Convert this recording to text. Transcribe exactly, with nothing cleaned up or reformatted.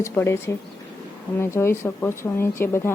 જ પડે છે. તમે જોઈ શકો છો નીચે બધા.